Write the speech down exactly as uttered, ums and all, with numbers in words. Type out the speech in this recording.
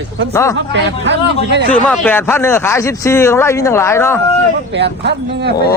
เนาะ แปดพัน ซื้อมาแปดพันเนี่ยขายสิบสี่กำไรวิ่งทั้งหลายเนาะ แปดพันนึง โอ้